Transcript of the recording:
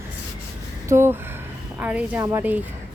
তো আর এই যে আমার এই